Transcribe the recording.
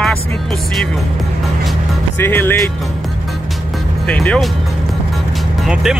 Máximo possível. Ser reeleito. Entendeu? Não tem.